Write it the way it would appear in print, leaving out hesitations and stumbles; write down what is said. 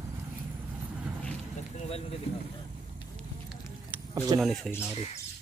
Mobile मुझे दिखाओ। बनानी सही ना।